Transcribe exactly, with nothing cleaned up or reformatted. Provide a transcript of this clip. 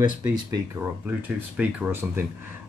S B speaker or a Bluetooth speaker or something.